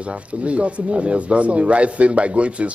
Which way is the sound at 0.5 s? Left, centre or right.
Right.